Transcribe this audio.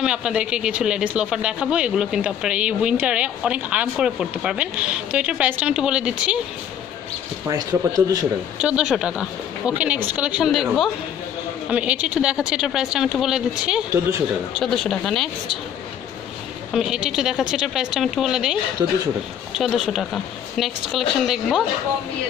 আমি আপনাদেরকে কিছু লেডিস লোফার দেখাবো। এগুলো কিন্তু আপনারা এই উইন্টারে অনেক আরাম করে পরতে পারবেন। তো এটার প্রাইসটা আমি একটু বলে দিচ্ছি। প্রাইসটা আপনার 1400 টাকা। 1400 টাকা। ওকে, নেক্সট কালেকশন দেখবো। আমি এটি একটু দেখাচ্ছি, এটার প্রাইসটা আমি একটু বলে দিচ্ছি। 1400 টাকা। 1400 টাকা। নেক্সট আমি এটি একটু দেখাচ্ছি, এটার প্রাইসটা আমি একটু বলে দিই। 1400 টাকা। 1400 টাকা। নেক্সট কালেকশন দেখবো।